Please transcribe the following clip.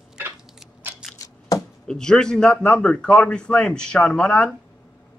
Jersey not numbered, Calgary Flames, Sean Monahan.